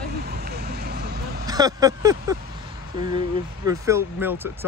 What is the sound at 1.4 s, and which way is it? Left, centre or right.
Speech, centre.